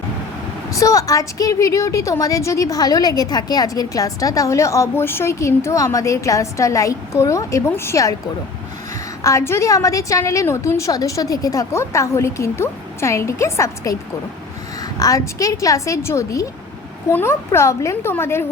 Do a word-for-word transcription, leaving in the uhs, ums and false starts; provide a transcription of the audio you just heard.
So আজকের ভিডিওটি তোমাদের যদি ভালো লেগে থাকে আজকের ক্লাসটা, তাহলে অবশ্যই কিন্তু আমাদের ক্লাসটা লাইক করো এবং শেয়ার করো। আর যদি আমাদের চ্যানেলে নতুন সদস্য থেকে থাকো, তাহলে কিন্তু চ্যানেলটিকে সাবস্ক্রাইব করো। আজকের ক্লাসের যদি কোনো প্রবলেম তোমাদের।